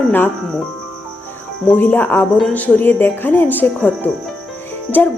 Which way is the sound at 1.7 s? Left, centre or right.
Left.